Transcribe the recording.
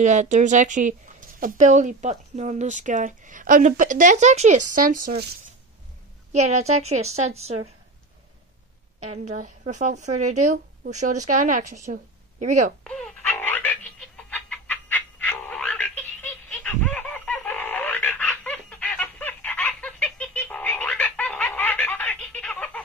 That there's actually a belly button on this guy. That's actually a sensor. Yeah, that's actually a sensor. And without further ado, we'll show this guy in action. So here we go.